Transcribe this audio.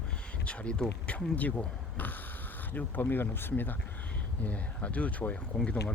자리도 평지고 아주 범위가 넓습니다. 예, 아주 좋아요. 공기도 맑고.